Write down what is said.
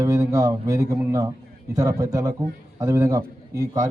అదేవిధంగా వేదిక ఉన్న ఇతర పెద్దలకు, అదేవిధంగా ఈ.